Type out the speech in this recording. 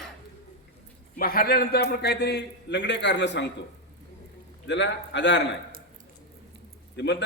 मग हरल्यानंतर आपण काहीतरी लंगडे कारण सांगतो, ज्याला आधार नाही. ते म्हणतात.